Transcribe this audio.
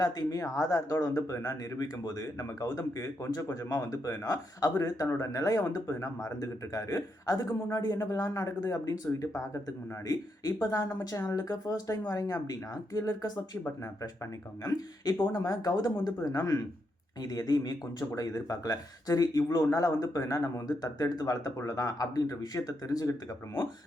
எல்லாத்தையுமே ஆதாரத்தோட வந்து பார்த்தீங்கன்னா நிரூபிக்கும் போது நம்ம கௌதம்க்கு கொஞ்சம் கொஞ்சமாக வந்து பார்த்தீங்கன்னா அவர் தன்னோட நிலையை வந்து பார்த்தீங்கன்னா மறந்துகிட்டு இருக்காரு. அதுக்கு முன்னாடி என்னவெல்லாம் நடக்குது அப்படின்னு சொல்லிட்டு பார்க்கறதுக்கு முன்னாடி இப்போ தான் நம்ம சேனலுக்கு ஃபர்ஸ்ட் டைம் வரீங்க அப்படின்னா கீழே இருக்க சப்ஸ்கிரைப் பட்டனை ப்ரெஸ் பண்ணிக்கோங்க. இப்போ நம்ம கௌதம் வந்து பார்த்தீங்கன்னா இது எதையுமே கொஞ்சம் கூட எதிர்பார்க்கல. சரி, இவ்வளோ நாளாக வந்து இப்போ நம்ம வந்து தத்தெடுத்து வளர்த்த புள்ள தான் அப்படின்ற விஷயத்தை தெரிஞ்சுக்கிறதுக்கு அப்புறமும்.